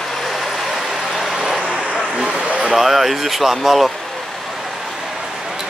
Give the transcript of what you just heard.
Raja izišla malo.